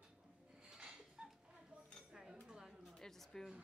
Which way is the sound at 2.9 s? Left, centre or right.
Centre.